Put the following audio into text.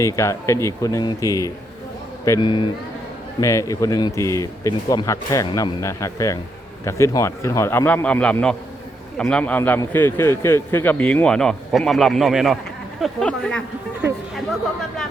นี่ก็เป็นอีกคนหนึ่งที่ เป็น แม่อีกคนหนึ่งที่เป็นความหักแพงนำนะหักแพงก็ขึ้นฮอดขึ้นฮอดอำลำอำลำเนาะ อำลำอำลำคือกับบีงัวเนาะผมอำลำเนาะแม่เนาะ ผมอำลำแต่ว่าผมอำลำ